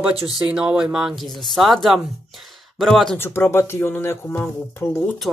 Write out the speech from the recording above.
Probat ću se i na ovoj mangi za sada. Verovatno ću probati i onu neku mangu Pluto.